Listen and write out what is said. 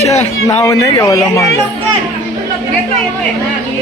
नाव नाही घेवायला मग.